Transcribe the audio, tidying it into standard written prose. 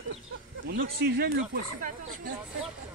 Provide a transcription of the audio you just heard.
On oxygène le poisson.